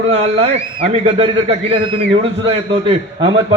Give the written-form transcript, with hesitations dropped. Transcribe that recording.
आला नाही. आम्ही गद्दारी जर का केली असेल, तुम्ही निवडून सुद्धा येत नव्हते. अहमद.